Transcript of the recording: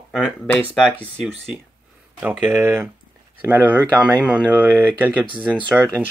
Un base pack ici aussi. Donc, c'est malheureux quand même. On a quelques petits inserts, une.